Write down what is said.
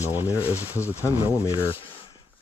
Millimeter is because the 10 millimeter.